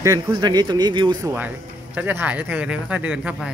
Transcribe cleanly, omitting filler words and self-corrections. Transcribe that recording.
เดินขึ้นตรงนี้ตรงนี้วิวสวย ฉันจะถ่ายให้เธอเธอก็ค่อยเดินเข้าไป